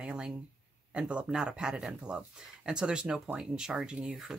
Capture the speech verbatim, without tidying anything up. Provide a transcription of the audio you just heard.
Mailing envelope, not a padded envelope. And so there's no point in charging you for